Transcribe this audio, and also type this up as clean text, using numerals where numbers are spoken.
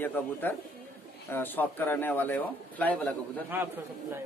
ये कबूतर शौक कराने वाले हो, फ्लाई वाला कबूतर। हाँ, फ्लाई।